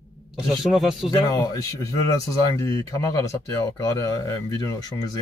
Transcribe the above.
Was hast du noch was zu sagen? Genau, ich würde dazu sagen, die Kamera, das habt ihr ja auch gerade im Video schon gesehen.